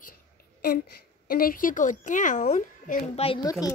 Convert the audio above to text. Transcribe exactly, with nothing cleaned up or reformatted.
And and if you go down and by looking.